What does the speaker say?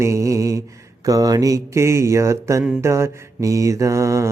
காணிக்கை யார் தந்தார் நீதான்.